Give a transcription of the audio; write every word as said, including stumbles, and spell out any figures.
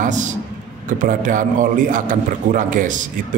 Keberadaan oli akan berkurang guys. Itu.